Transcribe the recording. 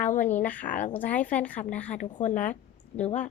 วันนี้นะคะ เราก็จะให้แฟนคลับนะคะ ทุกคนนะ หรือว่า